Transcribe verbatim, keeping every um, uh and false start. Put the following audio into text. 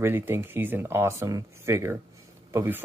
Really think he's an awesome figure. But before